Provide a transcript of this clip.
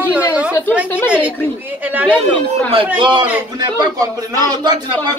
Guinée, c'est tout, c'est même écrit. 20 000 francs. Oh my God, vous n'avez pas compris. Non, toi, tu n'as pas.